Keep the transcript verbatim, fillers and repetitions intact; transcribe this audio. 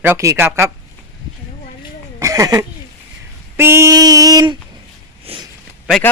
เราขี่กลับครับ ปีน ไปครับ.